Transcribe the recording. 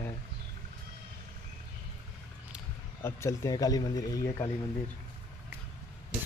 अब चलते हैं काली मंदिर। यही है काली मंदिर।